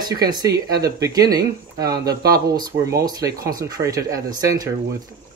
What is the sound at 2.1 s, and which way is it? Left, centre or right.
Speech, right.